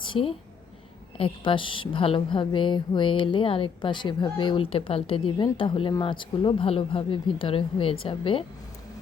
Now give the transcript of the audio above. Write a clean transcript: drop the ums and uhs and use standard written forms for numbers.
এক পাশ ভালোভাবে হয়ে এলে আরেক পাশ এভাবে উল্টে পাল্টে দিবেন, তাহলে মাছগুলো ভালোভাবে ভিতরে হয়ে যাবে।